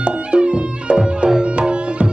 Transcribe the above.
(no speech)